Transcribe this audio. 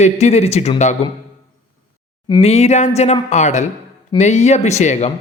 തെറ്റിദ്ധരിച്ചിട്ടുണ്ടാകും. നീരാഞ്ജനം ആടൽ, നെയ്യഭിഷേകം,